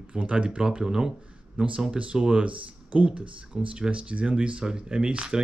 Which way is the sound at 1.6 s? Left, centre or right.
Right.